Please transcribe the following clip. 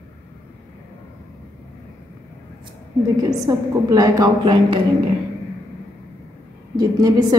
देखिए सबको black outline करेंगे, जितने भी।